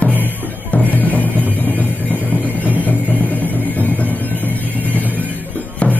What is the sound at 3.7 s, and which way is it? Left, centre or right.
Music, left.